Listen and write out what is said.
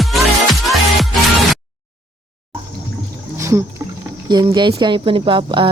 Yan guys, kami po ni Papa.